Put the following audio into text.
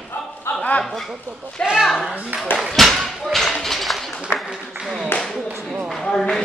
Up. Up. Up, up, up, up, up. Down. And forward.